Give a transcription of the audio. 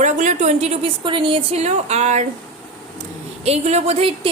ওরাগুলো 20 rupees করে নিয়েছিল। আর এইগুলো বোধহয়।